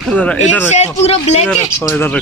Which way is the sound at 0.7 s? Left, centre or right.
Centre.